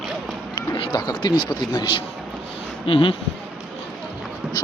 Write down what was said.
Так, активність потрібна річ. Угу.